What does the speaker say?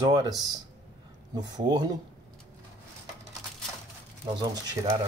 Horas no forno. Nós vamos tirar.